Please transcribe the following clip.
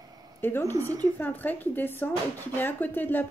Et donc ici, tu fais un trait qui descend et qui vient à côté de la